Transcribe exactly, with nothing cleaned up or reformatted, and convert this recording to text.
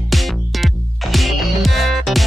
(no speech)